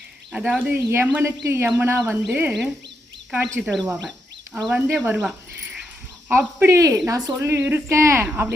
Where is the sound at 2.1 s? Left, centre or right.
Right.